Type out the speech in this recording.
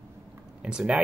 And so now